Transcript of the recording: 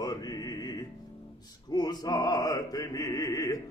Scusatemi.